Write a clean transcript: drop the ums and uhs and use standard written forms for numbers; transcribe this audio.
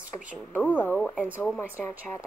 Description below, and so will my Snapchat.